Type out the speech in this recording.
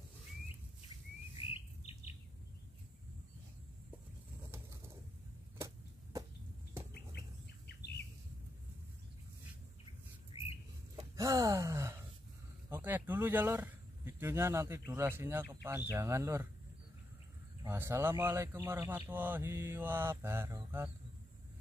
Oke dulu ya lur, videonya nanti durasinya kepanjangan lur. Wassalamualaikum warahmatullahi wabarakatuh.